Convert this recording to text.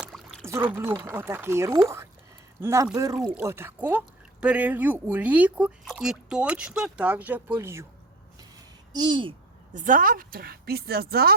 Зроблю отакий рух, наберу отако, перелью у лійку і точно так же полью. І завтра, післязавтра.